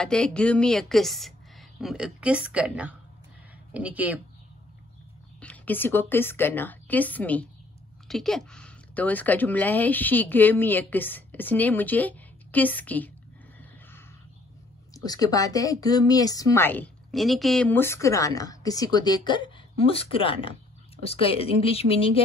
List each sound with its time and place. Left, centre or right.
0.0 s a woman's voice: centre
5.4 s a woman's voice: centre
15.0 s a woman's voice: centre